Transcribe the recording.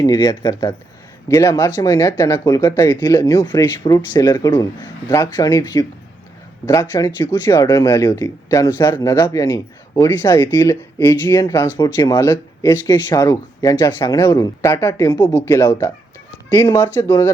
निर्यात करतात. गेल्या मार्च महिन्यात त्यांना कोलकाता येथील new fresh fruit सेलरकडून द्राक्ष आणि चिकूची ऑर्डर मिळाली होती. त्यानुसार नदाफ यांनी ओडिसा येथील AGN ट्रान्सपोर्टचे मालक SK Shahrukh यांच्या सांगण्यावरून टाटा टेम्पो बुक केला होता. 3 मार्च 2000.